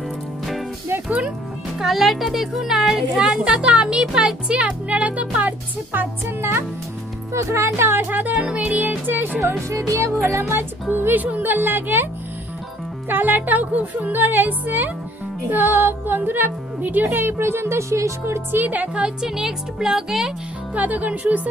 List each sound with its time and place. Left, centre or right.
1.8 s speech: centre; by 5.5 s right
5.9 s music: right
8.5 s speech: right
9.4 s music: right
10.5 s music: right
13.1 s speech: right
15.5 s music: right
16.9 s speech: right
17.4 s speech: right
18.6 s speech: right
19.0 s speech: centre
20.7 s speech: right